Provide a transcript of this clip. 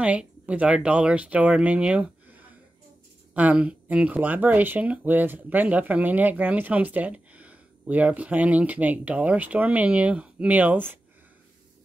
With our dollar store menu, in collaboration with Brenda from Maniac Grammy's Homestead, we are planning to make dollar store menu meals.